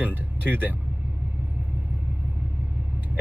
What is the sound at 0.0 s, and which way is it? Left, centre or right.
Vehicle, right.